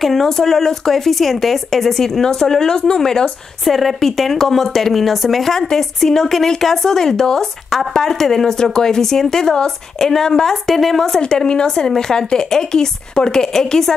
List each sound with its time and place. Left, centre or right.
0.0 s a woman's voice: centre
3.6 s speech: centre
5.5 s a woman's voice: centre
11.1 s a woman's voice: left